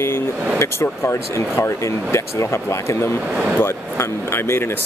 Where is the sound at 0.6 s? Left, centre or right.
Left.